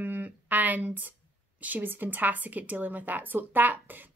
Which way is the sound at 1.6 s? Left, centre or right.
Right.